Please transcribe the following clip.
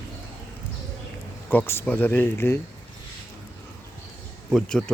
কক্সবাজারে এলে পর্যটক।